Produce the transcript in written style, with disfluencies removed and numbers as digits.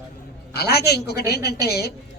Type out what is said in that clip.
అలాగే ఇంకొకటి ఏంటంటే,